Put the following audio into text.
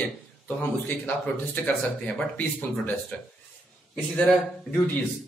तो हम उसके खिलाफ प्रोटेस्ट कर सकते हैं, but peaceful protest. इसी तरह ड्यूटीज।